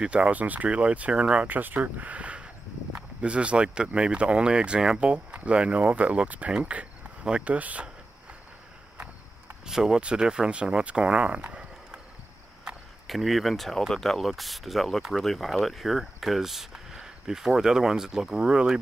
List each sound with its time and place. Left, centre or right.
0.0 s speech: centre
1.5 s speech: right
9.7 s speech: centre
13.0 s speech: centre